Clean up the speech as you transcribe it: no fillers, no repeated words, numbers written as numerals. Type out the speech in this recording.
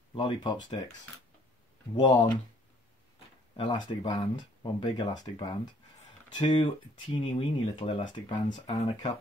Lollipop sticks. One elastic band, one big elastic band, two teeny weeny little elastic bands, and a couple.